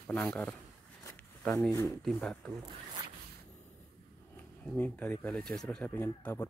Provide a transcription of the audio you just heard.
Penangkar petani di Batu. Ini dari Balai Jestro saya ingin tabur.